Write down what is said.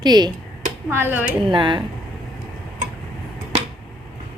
কি? মালই। না।